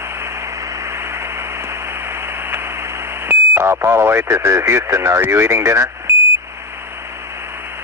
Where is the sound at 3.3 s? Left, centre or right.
Right.